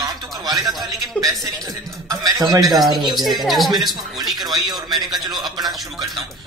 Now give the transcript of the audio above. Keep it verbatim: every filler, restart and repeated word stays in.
काम तो करवा लेता था, लेकिन पैसे नहीं था देता। अब मैंने कोई बहस नहीं की समझदार हो गया था। उससे, जस्ट मैंने उसको गोली करवाई और मैंने कहा चलो अपना शुरू करता हूँ।